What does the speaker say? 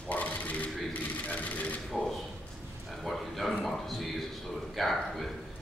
Once the new treaty entered into force. And what you don't want to see is a sort of gap with